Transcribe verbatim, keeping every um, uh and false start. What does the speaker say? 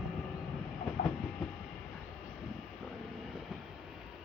(no speech)